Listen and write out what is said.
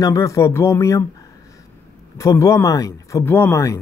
Number for bromine.